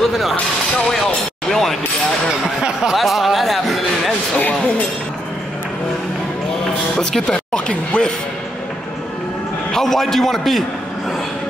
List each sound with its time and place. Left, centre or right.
0.0 s a sound: centre
0.9 s speech: centre
2.6 s a sound: centre
3.0 s music: centre
6.6 s speech: centre
9.7 s a man's voice: centre